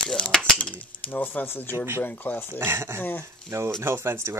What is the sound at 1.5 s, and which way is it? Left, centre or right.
Speech, left.